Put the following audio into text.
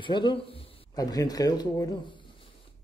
Verder. Hij begint geel te worden.